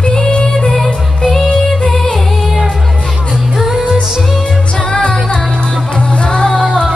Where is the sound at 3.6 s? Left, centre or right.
Centre.